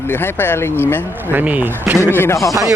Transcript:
หรือให้ไปอะไรอย่างงี้ไหม ไม่มี ไม่มีเนาะ ถ้ามี